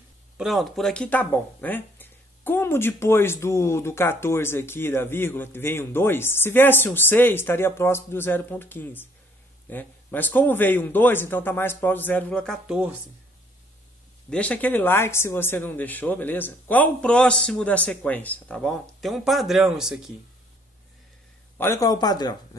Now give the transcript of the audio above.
Pronto, por aqui tá bom, né? Como depois do 14 aqui, da vírgula, vem um 2, se viesse um 6, estaria próximo do 0,15, né? Mas como veio um 2, então está mais próximo do 0,14. Deixa aquele like se você não deixou, beleza? Qual o próximo da sequência, tá bom? Tem um padrão isso aqui. Olha qual é o padrão.